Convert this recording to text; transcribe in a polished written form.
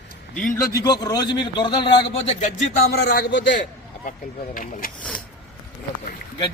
దీంట్లో దిగి ఒక రోజు మీకు దురదలు రాకపోతే, గజ్జి తామర రాకపోతే.